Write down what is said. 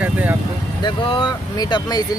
कहते हैं आपको? देखो, मीटअप में इसीलिए।